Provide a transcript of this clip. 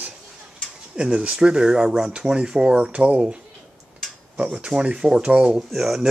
In the distributor, I run 24 total, but with 24 total,